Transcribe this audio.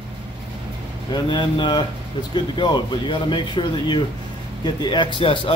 And then it's good to go. But you got to make sure that you get the excess